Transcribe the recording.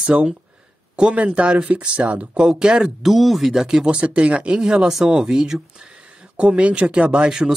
Comentário fixado. Qualquer dúvida que você tenha em relação ao vídeo, comente aqui abaixo nos